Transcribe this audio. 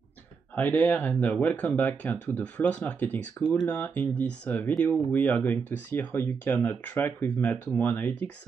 Hi there and welcome back to the Floss Marketing School. In this video we are going to see how you can track with Matomo Analytics